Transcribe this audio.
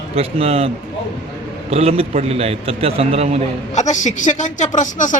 प्रश्न प्रलंबित पडलेले आहेत, तर त्या संदर्भामध्ये? आता शिक्षकांच्या प्रश्नासाठी.